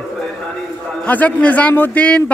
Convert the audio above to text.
Hazrat Nizamuddin.